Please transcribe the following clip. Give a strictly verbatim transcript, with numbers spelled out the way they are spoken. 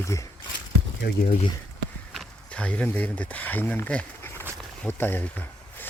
여기, 여기, 여기. 자, 이런데, 이런데 다 있는데, 못 따요, 이거.